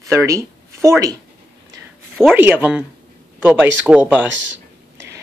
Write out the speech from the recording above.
30, 40. 40 of them go by school bus.